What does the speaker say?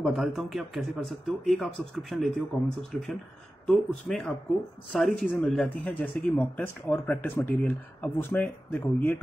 बता देता हूँ कि आप कैसे कर सकते हो। एक आप सब्सक्रिप्शन लेते हो, कॉमन सब्सक्रिप्शन, तो उसमें आपको सारी चीज़ें मिल जाती हैं, जैसे कि मॉक टेस्ट और प्रैक्टिस मटेरियल। अब उसमें देखो ये।